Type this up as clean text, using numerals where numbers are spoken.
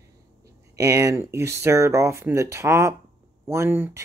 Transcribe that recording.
And you stir it off from the top. 1,